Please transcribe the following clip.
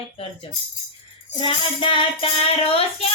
કરજો. રાધા તારો.